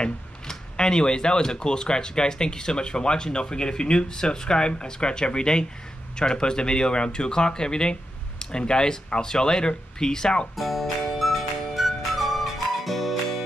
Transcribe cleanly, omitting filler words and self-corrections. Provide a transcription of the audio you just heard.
Anyways, that was a cool scratch. Guys, thank you so much for watching. Don't forget, if you're new, subscribe. I scratch every day. Try to post a video around 2 o'clock every day. And guys, I'll see y'all later. Peace out.